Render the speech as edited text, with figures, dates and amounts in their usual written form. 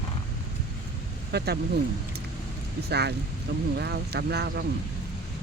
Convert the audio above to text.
ก็ตำหุ่ง อีสานตำหุ่งลาวตำลาวต้อง